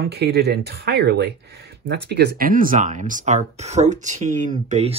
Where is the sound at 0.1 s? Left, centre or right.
Right.